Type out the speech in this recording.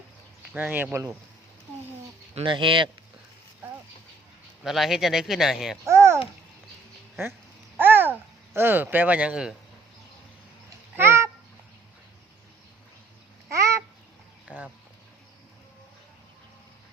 หน้าแหกบ่ลูก หน้าแหก แล้วล่ะเฮ็ดจั่งใดคือหน้าแหก เออ ฮะ เออ เออ แปลว่าหยังเออ ครับ ครับ ครับ